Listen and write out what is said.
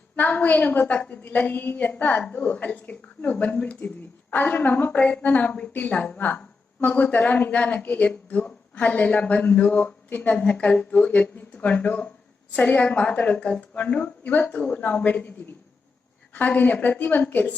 ನಾವು ಏನು ಗೊತ್ತಾಗ್ತಿದ್ದಿಲ್ಲ, ಈ ಅಂತ ಅದು ಹಲ್ ಕಿರ್ಕೊಂಡು ಬಂದ್ಬಿಡ್ತಿದ್ವಿ. ಆದ್ರೂ ನಮ್ಮ ಪ್ರಯತ್ನ ನಾವು ಬಿಟ್ಟಿಲ್ಲ ಅಲ್ವಾ? ಮಗು ತರ ನಿಧಾನಕ್ಕೆ ಎದ್ದು ಹಲ್ಲೆಲ್ಲ ಬಂದು ತಿನ್ನೋದನ್ನ ಕಲ್ತು, ಎದ್ದು ನಿಂತ್ಕೊಂಡು ಸರಿಯಾಗಿ ಮಾತಾಡೋದು ಕಲ್ತ್ಕೊಂಡು ಇವತ್ತು ನಾವು ಬೆಳೆದಿದ್ದೀವಿ. ಹಾಗೇನೆ ಪ್ರತಿ ಒಂದ್ ಕೆಲ್ಸ.